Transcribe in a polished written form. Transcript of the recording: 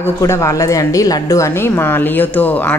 కూడా వాళ్ళదే అండి, లడ్డు అని మా లియోతో.